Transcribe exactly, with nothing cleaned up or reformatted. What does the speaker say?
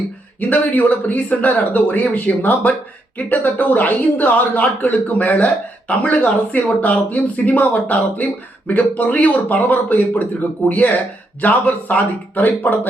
இந்த வீடியோல இப்போ ரீசெண்டாக நடந்த ஒரே விஷயம் தான். பட் கிட்டத்தட்ட ஒரு ஐந்து ஆறு நாட்களுக்கு மேல தமிழக அரசியல் வட்டாரத்திலையும் சினிமா வட்டாரத்திலையும் மிகப்பெரிய ஒரு பரபரப்பை ஏற்படுத்தியிருக்கக்கூடிய ஜாபர் சாதிக் திரைப்பட.